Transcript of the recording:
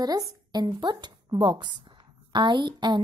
Is input box.